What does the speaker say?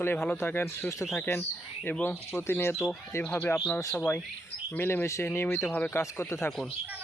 ভালো থাকেন, সুস্থ থাকেন এবং প্রতিনিয়ত এভাবে আপনারা সবাই মিলেমিশে নিয়মিতভাবে কাজ করতে থাকুন।